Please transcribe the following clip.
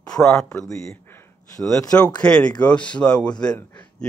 properly. So that's okay to go slow with it.